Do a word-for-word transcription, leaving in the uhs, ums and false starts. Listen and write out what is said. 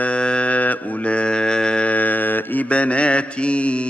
هؤلاء بناتي.